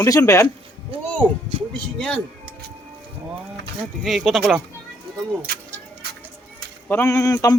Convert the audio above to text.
Kondisyon ba yan? Oo, kondisyon yan. Oh, ikutan ko lang. Kita mo. Parang.